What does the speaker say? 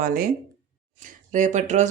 రేపటి రోజు.